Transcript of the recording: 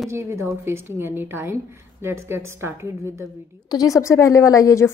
Ji without wasting any time, let's get started with the video. तो जी सबसे पहले वाला ये जो